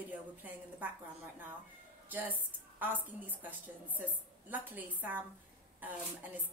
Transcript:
Video we're playing in the background right now, just asking these questions. So luckily Sam and his